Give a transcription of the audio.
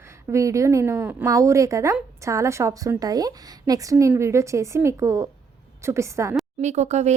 Video నేను, మా ఊరే కదా, చాలా షాప్స్ ఉంటాయి. నెక్స్ట్ నేను వీడియో చేసి మీకు చూపిస్తాను. మీకు ఒకవేళ.